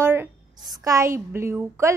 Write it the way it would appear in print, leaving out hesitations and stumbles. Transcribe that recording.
Sky blue color.